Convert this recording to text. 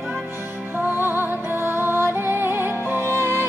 離れて。